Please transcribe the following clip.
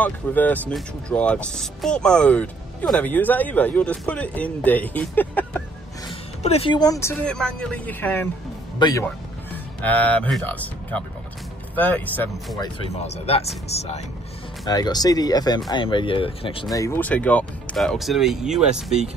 Park, reverse, neutral, drive, sport mode. You'll never use that either. You'll just put it in D. But if you want to do it manually, you can, but you won't. Who does? Can't be bothered. 37,483 miles though, that's insane. You've got CD, FM, AM radio connection there. You've also got auxiliary USB.